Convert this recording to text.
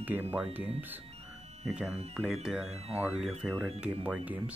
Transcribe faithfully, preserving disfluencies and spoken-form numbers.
Game Boy games. You can play the all your favorite Game Boy games.